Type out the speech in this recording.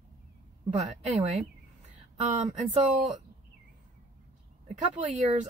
But anyway, and so a couple of years